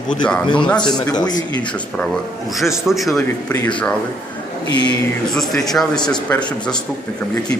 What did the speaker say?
Буде відмінено Ну, нас цей наказ. здивує інша справа. Вже 100 чоловік приїжджали і зустрічалися з першим заступником, який